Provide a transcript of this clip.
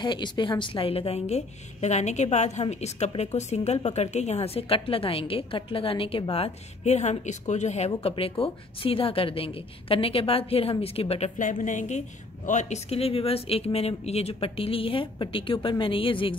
है, इस पे हम सिलाई लगाएंगे। लगाने के बाद हम इस कपड़े को सिंगल पकड़ के यहाँ से कट लगाएंगे। कट लगाने के बाद फिर हम इसको जो है वो कपड़े को सीधा कर देंगे। करने के बाद फिर हम इसकी बटरफ्लाई बनाएंगे। और इसके लिए व्यूअर्स एक मैंने ये जो पट्टी ली है, पट्टी के ऊपर मैंने ये जिग।